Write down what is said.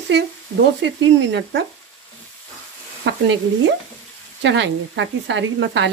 इसे 2 से 3 मिनट तक पकने के लिए चढ़ाएंगे ताकि सारी मसाले।